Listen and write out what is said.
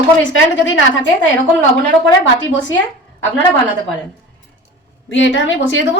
এরকম স্ট্যান্ড যদি না থাকে তা এরকম লবণের ওপরে বাটি বসিয়ে আপনারা বানাতে পারেন। দিয়ে এটা আমি বসিয়ে দেবো।